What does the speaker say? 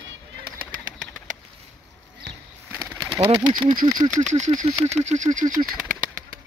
Arap uç uç uç uç uç uç uç uç uç uç uç uç uç uç.